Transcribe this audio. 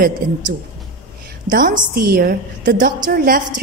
Downstairs, the doctor left.